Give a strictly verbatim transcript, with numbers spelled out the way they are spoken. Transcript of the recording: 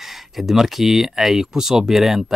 kadib markii ay ku soo biireen.